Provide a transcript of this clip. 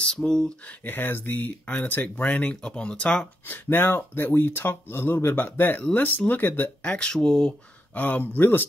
Smooth. It has the Inateck branding up on the top. Now that we talked a little bit about that, let's look at the actual real estate.